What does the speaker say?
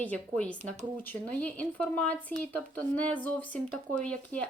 Якоїсь накрученої інформації, тобто не зовсім такої, як є.